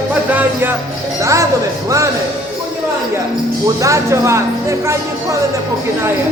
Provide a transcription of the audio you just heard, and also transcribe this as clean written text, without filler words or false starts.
Бажання, задуми, плани, сподівання. Удача вас нехай ніколи не покидає.